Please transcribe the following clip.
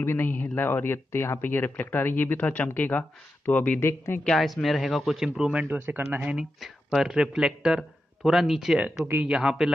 भी नहीं हिल रहा है। और ये यहाँ पे ये रिफ्लेक्टर है, ये भी थोड़ा चमकेगा। तो अभी देखते हैं क्या इसमें रहेगा, कुछ इंप्रूवमेंट वैसे करना है नहीं, पर रिफ्लेक्टर थोड़ा नीचे है क्योंकि यहाँ पे।